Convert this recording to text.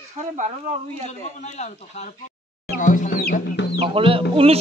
12.5 ro ruya de. সকলোৱে।